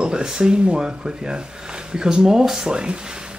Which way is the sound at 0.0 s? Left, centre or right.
Centre.